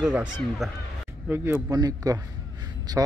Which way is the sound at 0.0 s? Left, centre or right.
Centre.